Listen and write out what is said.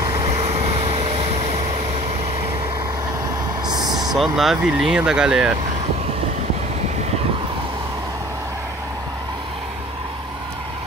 Só nave linda, galera.